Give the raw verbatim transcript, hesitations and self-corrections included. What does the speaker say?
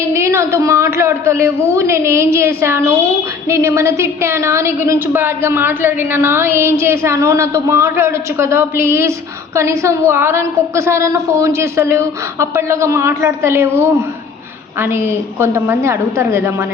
ఏంది నాతో మాట్లాడతలేవు, నేనేం చేశాను, నేనేమైనా తిట్టానా, నీ గురించి బ్యాడ్గా మాట్లాడినానా, ఏం చేశాను, నాతో మాట్లాడొచ్చు కదా ప్లీజ్, కనీసం వారానికి ఒక్కసారన్నా ఫోన్ చేస్తలేవు, అప్పట్లాగా మాట్లాడతలేవు అని కొంతమంది అడుగుతారు కదా మన.